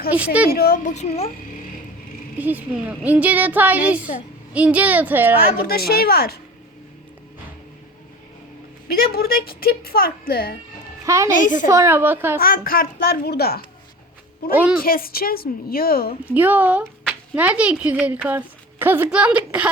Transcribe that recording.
İşte- Casemiro bu kim lan? Hiç bilmiyorum. İnce detaylı. Neyse. İnce detay herhalde Aa, burada bunlar. şey var. Bir de buradaki tip farklı. Her neyse, Neyse. sonra bakarsın. Aa, kartlar burada. Burayı keseceğiz mi? Yo. Yo. Nerede 250 kart? Kazıklandık.